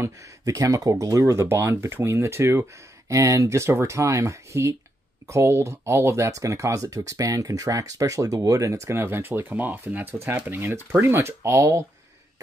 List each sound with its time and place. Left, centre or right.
0.0 s speech: right